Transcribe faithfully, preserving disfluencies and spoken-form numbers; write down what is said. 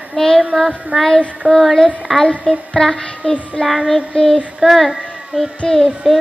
Name of my school is Al Fitra Islamic Preschool. It is.